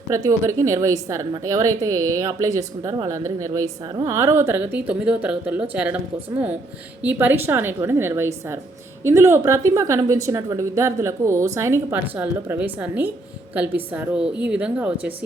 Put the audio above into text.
ప్రతి ఒక్కరికి నిర్వహిస్తారనమాట. ఎవరైతే అప్లై చేసుకుంటారో వాళ్ళందరికీ నిర్వహిస్తారు. 6వ తరగతి, 9వ తరగతుల్లో చేరడం కోసము ఈ పరీక్ష అనేటువంటిది నిర్వహిస్తారు. ఇందులో ప్రతిభ కనిపించినటువంటి విద్యార్థులకు సైనిక పాఠశాలలో ప్రవేశాన్ని కల్పిస్తారు. ఈ విధంగా వచ్చేసి.